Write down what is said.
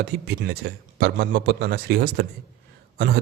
ભિન્ન છે. પરમાત્મા પોતાના શ્રીહસ્તને અનહદ.